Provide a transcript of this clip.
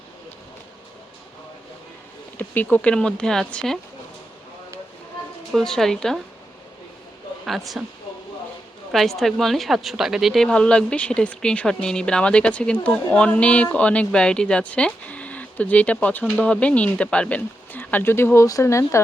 এটা পিককের মধ্যে আছে ফুল শাড়িটা। আচ্ছা, প্রাইস থাকবে অনলি 700 টাকা। যেটাই ভালো লাগবে সেটা স্ক্রিনশট নিয়ে নেবেন। আমাদের কাছে কিন্তু অনেক অনেক ভ্যারাইটিস আছে, তো যেটা পছন্দ হবে নিয়ে নিতে পারবেন। আর যদি হোলসেল নেন।